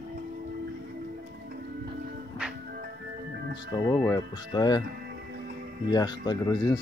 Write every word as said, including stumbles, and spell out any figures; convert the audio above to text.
Столовая пустая. Яхта грузинская.